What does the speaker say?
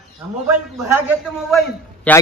Mobile भया घेतो mobile. या.